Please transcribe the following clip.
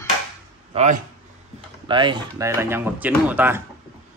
Rồi, đây là nhân vật chính của ta.